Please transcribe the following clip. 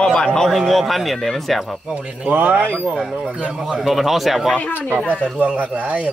บ้านเฮาคืองัวพันธุ์เนี่ย มันแซ่บครับ ว้าย งัวบ้านเฮา งัวบ้านเฮาแซ่บกว่า ครับ ว่าจะลวงคักหลาย